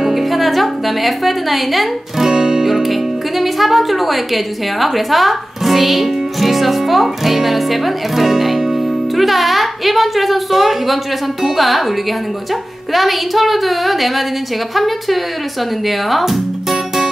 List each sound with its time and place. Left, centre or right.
0.0 s music: centre
2.1 s music: centre
2.6 s a woman's voice: centre
12.9 s a woman's voice: centre